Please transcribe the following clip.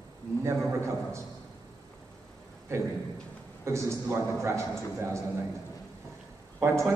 Never recovers. Period. Because it's like the crash in 2008. By